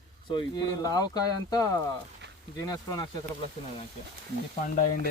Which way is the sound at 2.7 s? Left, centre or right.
Centre.